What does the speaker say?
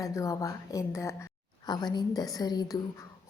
ಅವ ಎಂದ. ಅವನಿಂದ ಸರಿದು.